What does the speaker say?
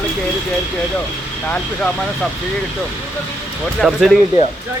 കയറി കയറി കയറോ 40% സബ്സിഡി കിട്ടും. സബ്സിഡി കിട്ടിയോ?